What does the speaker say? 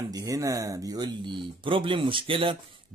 عندي هنا بيقول لي problem مشكلة.